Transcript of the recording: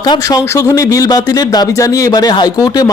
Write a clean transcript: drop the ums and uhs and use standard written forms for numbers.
ওয়াকফ সংশোধনী বিল বাতিলের দাবি জানিয়ে এবারে হাইকোর্টে।